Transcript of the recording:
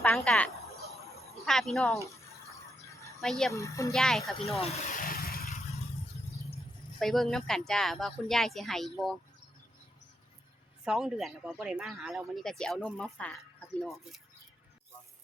ปังกะ สิพาพี่น้อง มาเยี่ยมคุณยายค่ะพี่น้อง ไปเบิ่งนำกันจ้าว่าคุณยายสิให้บ่2 เดือนแล้วบ่ได้มาหาเราวันนี้ก็สิเอานมมาฝากค่ะพี่น้อง